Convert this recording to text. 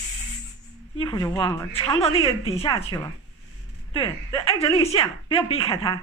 一会儿就忘了，长到那个底下去了。对，对，挨着那个线了，不要避开它。